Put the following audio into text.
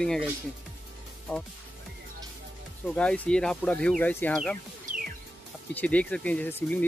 है गाइस। और so guys ये रहा पूरा व्यू गाइस यहाँ का, आप पीछे देख सकते हैं जैसे शिवलिंग।